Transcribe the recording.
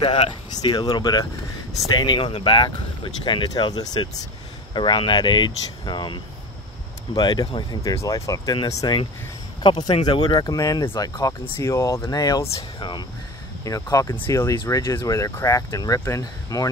That you see a little bit of staining on the back, which kind of tells us it's around that age. But I definitely think there's life left in this thing. A couple things I would recommend is like caulk and seal all the nails. You know, caulk and seal these ridges where they're cracked and ripping. More.